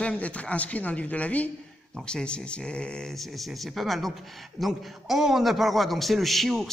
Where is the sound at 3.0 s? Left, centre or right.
Centre.